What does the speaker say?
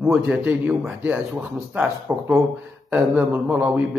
مواجهتين يوم 11 و 15 أكتوبر أمام الملاوي.